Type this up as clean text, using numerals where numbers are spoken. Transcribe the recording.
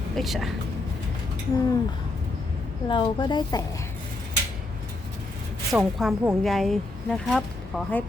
เอ้ย เราก็ได้แต่ ส่งความห่วงใยนะครับ ขอให้